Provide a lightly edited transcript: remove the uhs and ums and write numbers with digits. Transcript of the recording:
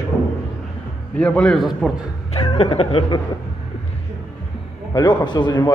Я болею за спорт. Алеха все занимается.